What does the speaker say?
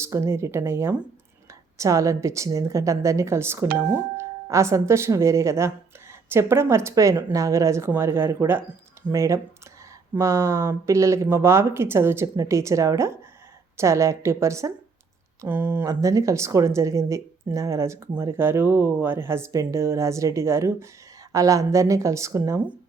చూసుకొని రిటర్న్ అయ్యాము. చాలా అనిపించింది, ఎందుకంటే అందరినీ కలుసుకున్నాము. ఆ సంతోషం వేరే కదా. చెప్పడం మర్చిపోయాను, నాగరాజు కుమార్ గారు కూడా మేడం, మా పిల్లలకి, మా బాబుకి చదువు చెప్పిన టీచర్ ఆవిడ, చాలా యాక్టివ్ పర్సన్. అందరినీ కలుసుకోవడం జరిగింది. నాగరాజు కుమార్ గారు, వారి హస్బెండ్ రాజిరెడ్డి గారు, అలా అందరినీ కలుసుకున్నాము.